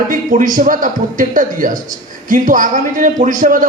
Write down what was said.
সার্বিক পরিষেবা তা প্রত্যেকটা দিয়ে আসছে, কিন্তু আগামী দিনে পরিষেবা।